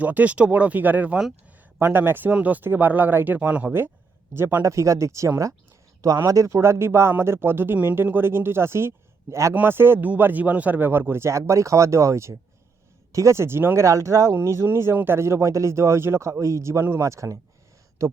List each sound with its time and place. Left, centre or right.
0.0 s speech: centre; by 18.1 s right